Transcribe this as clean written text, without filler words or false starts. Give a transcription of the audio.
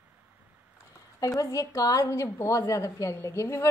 बस ये कार मुझे बहुत ज़्यादा प्यारी लगी।